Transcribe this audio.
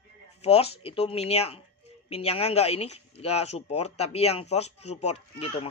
Force itu Minyangnya nggak ini, nggak support, tapi yang force support gitu.